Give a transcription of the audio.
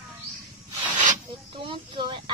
Le tournesol.